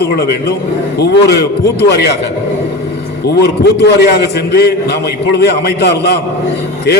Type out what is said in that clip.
கொள்ள வேண்டும். ஒவ்வொரு பூத்து வாரியாக சென்று நாம் இப்பொழுதே அமைத்தால்தான்.